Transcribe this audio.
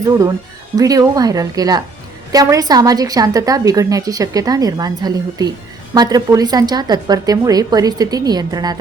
जोडून video viral केला. त्यामुळे सामाजिक शांतता बिघडण्याची शक्यता निर्माण झाली होती. मात्र पोलिसांच्या तत्परतेमुळे परिस्थिती नियंत्रणात.